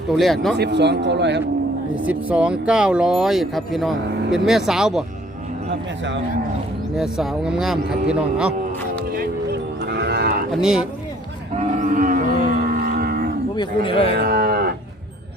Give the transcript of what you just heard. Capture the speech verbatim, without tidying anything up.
ตัวแรกเนาะ สิบสองเก้าร้อยครับ นี่สิบสองเก้าร้อยครับพี่น้อง เป็นแม่สาวบ่ ครับแม่สาว แม่สาวงามๆครับพี่น้องเอาอันนี้ ผู้มีคู่นี้เลย